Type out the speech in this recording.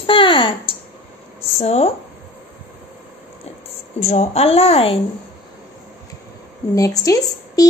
Fat. So let's draw a line. Next is P.